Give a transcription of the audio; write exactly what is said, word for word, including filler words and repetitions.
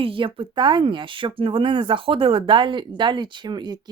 Є питання, щоб вони не заходили далі, далі, чим.